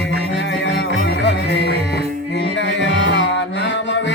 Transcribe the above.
ನಿನ್ನಯ ವರವೇ, ನಿನ್ನಯ ನಾಮವೇ.